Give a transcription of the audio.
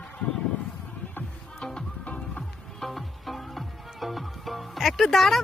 একটু দাঁড়া।